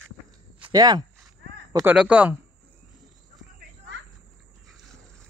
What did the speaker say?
Yang. Pokok dokong.